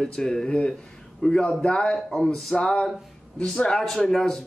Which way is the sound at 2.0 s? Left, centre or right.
Centre.